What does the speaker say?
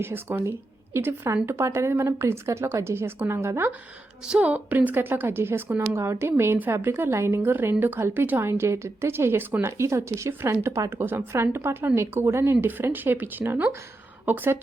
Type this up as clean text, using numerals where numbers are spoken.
చేసేసుకోండి. ఇది front part అనేది మనం ప్రిన్స్ కట్లో కట్ చేసేసుకున్నాం కదా. సో ప్రిన్స్ కట్లో కట్ చేసేసుకున్నాం కాబట్టి main fabric lining రెండు కలిపి జాయిన్ చేస్తే చేసేసుకున్నా. ఇది వచ్చేసి ఫ్రంట్ పార్ట్ కోసం. ఫ్రంట్ పార్ట్లో నెక్ కూడా నేను డిఫరెంట్ షేప్ ఇచ్చినాను, ఒకసారి.